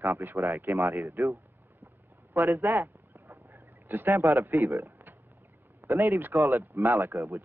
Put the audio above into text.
Accomplish what I came out here to do. What is that? To stamp out a fever. The natives call it malacca, which